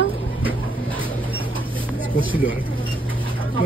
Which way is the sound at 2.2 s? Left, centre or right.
Centre.